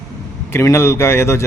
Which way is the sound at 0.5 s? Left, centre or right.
Left.